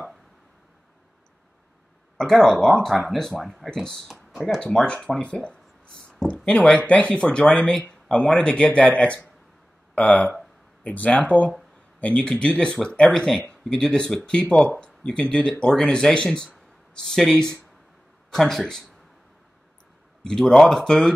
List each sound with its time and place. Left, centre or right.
2.1 s speech: centre
4.1 s speech: centre
4.6 s speech: centre
5.2 s a sound: centre
6.2 s speech: centre
20.2 s speech: centre